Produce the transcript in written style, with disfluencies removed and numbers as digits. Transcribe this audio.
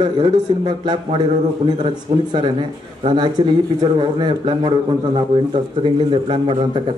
ಎರಡು cinema clap ಮಾಡಿರೋರು ಪುನೀತ್ ಸರೇನೆ. ನಾನು ಆ್ಯಕ್ಚುಲಿ ಈ ಪಿಕ್ಚರು ಅವ್ರನ್ನೇ ಪ್ಲ್ಯಾನ್ ಮಾಡಬೇಕು ಅಂತ ನಾವು 8-10 ತಿಂಗಳಿಂದ ಪ್ಲ್ಯಾನ್ ಮಾಡಿದಂಥ ಕತೆ.